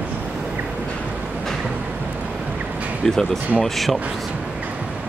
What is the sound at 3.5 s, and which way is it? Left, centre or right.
Speech, centre.